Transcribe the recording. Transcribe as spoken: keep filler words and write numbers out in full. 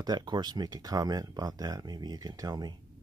That, of course, make a comment about that. Maybe you can tell me.